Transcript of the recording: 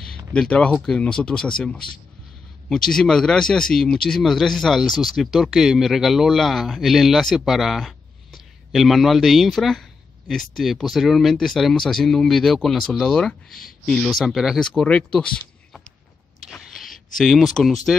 Del trabajo que nosotros hacemos. Muchísimas gracias y muchísimas gracias al suscriptor que me regaló el enlace para el manual de infra. Posteriormente estaremos haciendo un video con la soldadora y los amperajes correctos. Seguimos con ustedes.